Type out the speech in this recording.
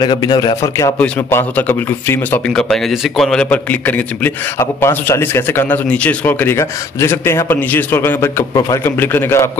बिना रेफर के आप इसमें 500 तक का बिल्कुल फ्री में शॉपिंग कर पाएंगे। जैसे कॉइन वाले पर क्लिक करेंगे सिंपली आपको 540 कैसे करना है तो नीचे स्क्रॉल करिएगा तो देख सकते हैं यहाँ पर नीचे स्क्रॉल करने पर प्रोफाइल कंप्लीट करने का आपको।